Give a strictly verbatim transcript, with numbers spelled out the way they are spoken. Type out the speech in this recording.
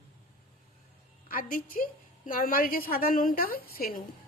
আর দিচ্ছি নর্মাল যে সাদা নুনটা হয় সেই নুন।